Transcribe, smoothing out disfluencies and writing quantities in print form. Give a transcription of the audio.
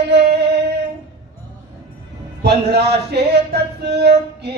1500तच.